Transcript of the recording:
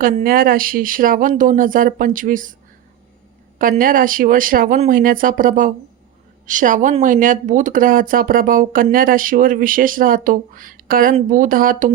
कन्या राशी, श्रावण 2025. कन्या राशीवर श्रावण महिन्याचा प्रभाव. श्रावण महिन्यात बुध ग्रहाचा प्रभाव कन्या राशीवर विशेष राहतो, कारण बुध हा.